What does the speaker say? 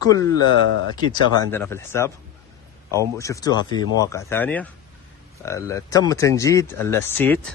كل أكيد شافها عندنا في الحساب أو شفتوها في مواقع ثانية. تم تنجيد السيت.